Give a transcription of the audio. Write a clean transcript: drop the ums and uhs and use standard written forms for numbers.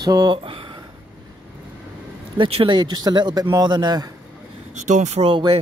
So literally just a little bit more than a stone throw away